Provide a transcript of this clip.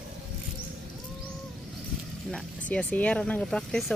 Na siya-siya ra nang practice.